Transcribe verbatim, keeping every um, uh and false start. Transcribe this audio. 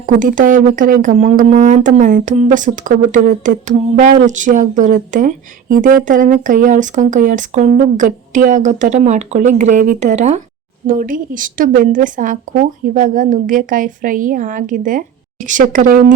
ಕುದೀತಾ ಇರ್ಬೇಕಾದ್ರೆ ಘಮ ಘಮ ಅಂತ ಮನೆ ತುಂಬ ಸುತ್ಕೊಬಿಟ್ಟಿರುತ್ತೆ, ತುಂಬ ರುಚಿಯಾಗಿ ಬರುತ್ತೆ. ಇದೇ ಥರನೇ ಕೈ ಆಡಿಸ್ಕೊಂಡು ಕೈ ಆಡಿಸ್ಕೊಂಡು ಗಟ್ಟಿಯಾಗೋ ಥರ ಮಾಡ್ಕೊಳ್ಳಿ, ಗ್ರೇವಿ ಥರ. ನೋಡಿ, ಇಷ್ಟು ಬೆಂದರೆ ಸಾಕು. ಇವಾಗ ನುಗ್ಗೆಕಾಯಿ ಫ್ರೈ ಆಗಿದೆ. ವೀಕ್ಷಕರೇ.